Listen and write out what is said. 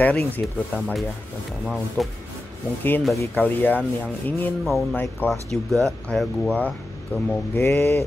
Sharing sih terutama ya, terutama untuk mungkin bagi kalian yang ingin mau naik kelas juga kayak gua ke Moge.